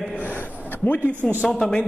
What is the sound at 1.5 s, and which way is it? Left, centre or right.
Speech, centre.